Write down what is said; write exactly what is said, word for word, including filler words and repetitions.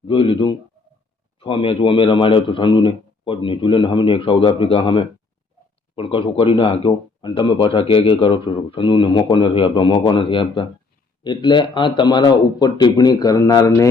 જોઈ લીધું, છ મેચો અમે રમાડ્યો તો સંજુને, કોઈ ન્યુઝીલેન્ડ સામે, એક સાઉથ આફ્રિકા સામે પણ કશું કરી ના શક્યો. અને તમે પાછા કે કે કરો છો સંજુને મોકો નથી આપતા, મોકો નથી આપતા. એટલે આ તમારા ઉપર ટિપ્પણી કરનારને.